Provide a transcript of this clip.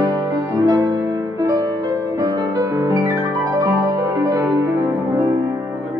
(no speech)